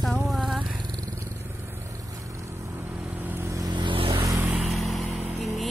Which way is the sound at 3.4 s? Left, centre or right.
Right.